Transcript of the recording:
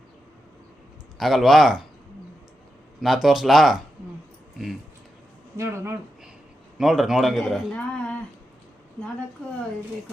ಆಗಲ್ವಾ? ನಾ ತೋರಿಸ್ಲಾ? ಹ್ಞೂ. ನೋಡು ನೋಡು. ನೋಡ್ರಿ, ನೋಡಂಗಿದ್ರೆ. ನಾಲ್ಕು ಇರಬೇಕು.